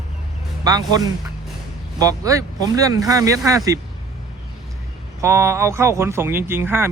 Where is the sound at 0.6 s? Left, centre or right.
Centre.